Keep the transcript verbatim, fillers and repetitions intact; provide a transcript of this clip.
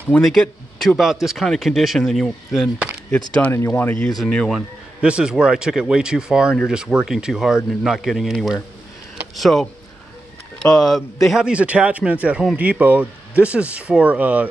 When they get to about this kind of condition, then you then it's done and you want to use a new one. This is where I took it way too far and you're just working too hard and you're not getting anywhere. So uh, they have these attachments at Home Depot. This is for uh,